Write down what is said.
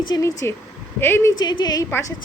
নিচে নিচে, এই নিচে, এই যে এই পাশে।